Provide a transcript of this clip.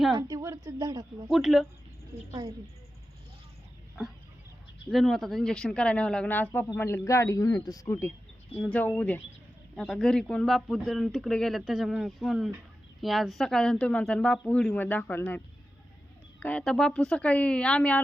हां. आणि ती वरच धडकलं. कुठलं? ते पायरी. जणू आता इंजेक्शन करायला न्यावं लागणार. आज पप्पा म्हणले गाडी घेऊन येतो स्कूटी, मग जाऊ उद्या. आता घरी कोण बापू तर तिकडे गेले, त्याच्यामुळे कोण हे आज सकाळी तुम्ही म्हणता बापू व्हिडिओमध्ये दाखवायला नाहीत काय. आता बापू सकाळी आम्ही आलो.